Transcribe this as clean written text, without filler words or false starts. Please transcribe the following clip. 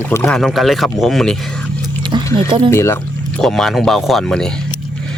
ผลงานน้องกันเลยครับผมมื้อนี้ อ่ะนี่ตัวหนึง นี่ละความมานของบ่าวค้อนมื้อนี้